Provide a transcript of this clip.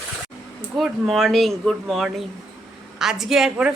Good morning, good morning. আজকে একবারে।